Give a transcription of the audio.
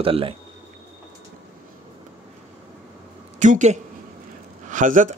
बदल रहे हैं, क्योंकि हज़रत।